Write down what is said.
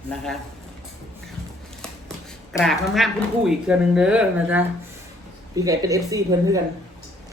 นะคะ กราบงามๆคุณครูอีกเทื่อนึงเด้อนะจ๊ะ พี่ไก่เป็น FC เพิ่นเพื่อน